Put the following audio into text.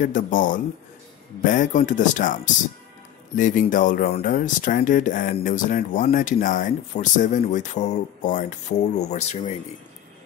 The ball back onto the stumps, leaving the all-rounder stranded and New Zealand 199 for 7 with 4.4 overs remaining.